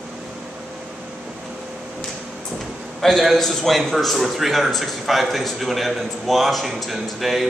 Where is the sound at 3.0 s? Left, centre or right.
Centre.